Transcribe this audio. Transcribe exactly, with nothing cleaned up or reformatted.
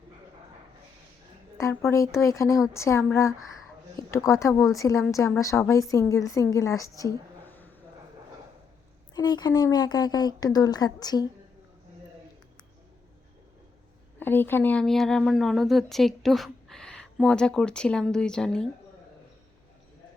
তারপরেই তো এখানে হচ্ছে আমরা একটু কথা বলছিলাম যে আমরা সবাই সিঙ্গেল সিঙ্গেল আসছি। আর এখানে আমি একা একা একটু দোল খাচ্ছি। আর এখানে আমি আর আমার ননদ হচ্ছে একটু মজা করছিলাম দুইজনই।